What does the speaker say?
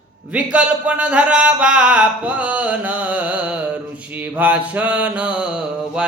विकल्पन धरावा पण ऋषी भाषण.